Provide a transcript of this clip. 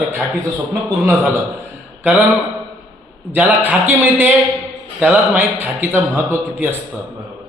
खाकीचं स्वप्न पूर्ण झालं, कारण ज्याला खाकी मिळते त्यालाच माहीत खाकीचं महत्त्व किती असतं. बरोबर.